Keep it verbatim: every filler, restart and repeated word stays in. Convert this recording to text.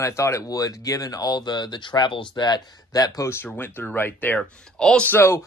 I thought it would, given all the, the travels that that poster went through right there. Also,